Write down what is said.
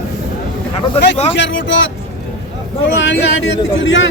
কিসের রোডত? বড় আড়িয়া আড়িয়া।